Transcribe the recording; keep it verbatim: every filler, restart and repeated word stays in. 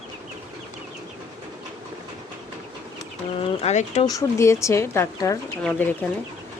আরেকটা ওষুধ দিয়েছে ডাক্তার আমাদের এখানে।